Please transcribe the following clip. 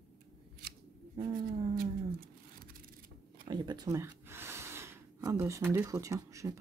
Il n'y a pas de sommaire. Ah bah c'est un défaut, tiens, je sais pas.